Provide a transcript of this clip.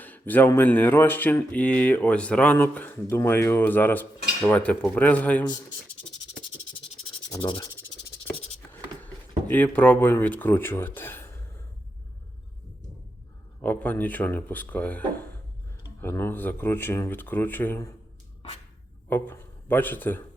Взяв мильний розчин і ось ранок. Думаю, зараз давайте побризгаємо. Добре. І пробуємо відкручувати. Опа, нічого не пускає. А ну, закручуємо, відкручуємо. Оп, бачите?